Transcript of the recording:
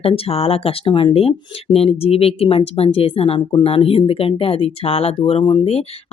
చాలా కష్టం అండి. నేను జీవెక్కి మంచి పని చేశాను అనుకున్నాను. ఎందుకంటే అది చాలా దూరం ఉంది.